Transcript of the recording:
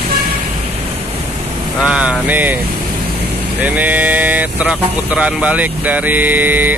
Nah, nih. Ini truk putaran balik dari